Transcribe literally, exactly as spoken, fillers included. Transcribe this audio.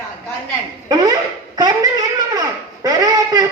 கர்ணன். என்ன, கர்ணன் என் மகனா? ஒரே.